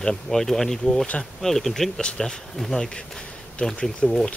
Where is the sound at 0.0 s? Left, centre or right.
Centre.